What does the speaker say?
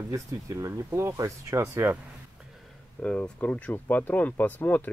Действительно неплохо. Сейчас я вкручу в патрон, посмотрим.